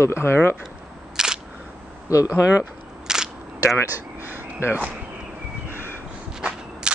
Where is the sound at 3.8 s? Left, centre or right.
Right.